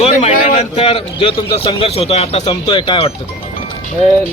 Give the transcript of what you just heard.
2 महिन्यानंतर जो तुमचा संघर्ष होतोय आता संपतोय, काय वाटतं तुम्हाला?